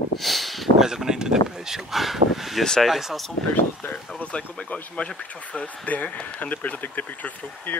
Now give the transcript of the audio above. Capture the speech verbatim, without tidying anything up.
Guys, I'm gonna enter the Paris show. You excited? I saw some persons there. I was like, oh my gosh, imagine a picture of us there, and the person take the picture from here.